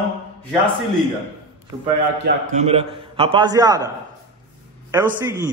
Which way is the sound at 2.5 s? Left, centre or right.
Right.